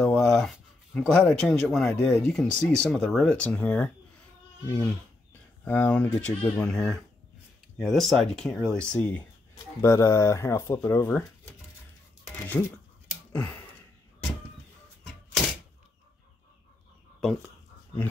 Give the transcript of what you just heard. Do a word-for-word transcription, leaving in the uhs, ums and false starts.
So uh, I'm glad I changed it when I did. You can see some of the rivets in here. You can, uh, let me get you a good one here. Yeah, this side you can't really see. But uh, here, I'll flip it over. Bunk.